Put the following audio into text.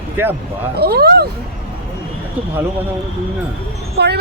क्या बात! ও। এত ভালো কথা বলো তুমি না। পরের।